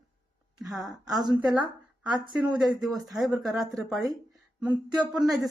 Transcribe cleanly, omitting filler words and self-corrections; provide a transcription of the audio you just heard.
हा, अजून त्याला आजचे न उद्याच दिवस आहे बरं का रात्रपाळी. मग तो पण नाही.